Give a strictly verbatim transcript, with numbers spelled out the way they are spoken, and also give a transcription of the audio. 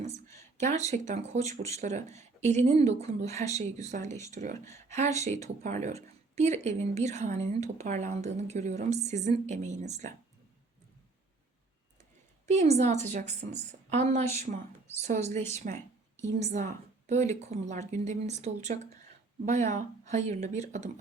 Gerçekten Koç burçları elinin dokunduğu her şeyi güzelleştiriyor. Her şeyi toparlıyor. Bir evin, bir hanenin toparlandığını görüyorum sizin emeğinizle. Bir imza atacaksınız. Anlaşma, sözleşme, imza, böyle konular gündeminizde olacak. Bayağı hayırlı bir adım.